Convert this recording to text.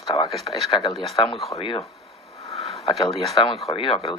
Es que aquel día estaba muy jodido. Aquel día estaba muy jodido. Aquel